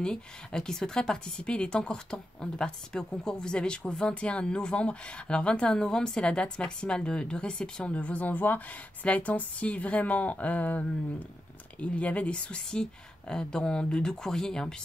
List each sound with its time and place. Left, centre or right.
0.0 s speech: centre
11.8 s speech: centre